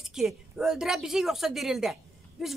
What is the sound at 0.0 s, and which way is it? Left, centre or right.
A man's voice, centre.